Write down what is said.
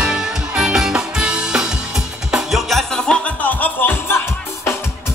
ยกย้ายสะโพกกันต่อครับผม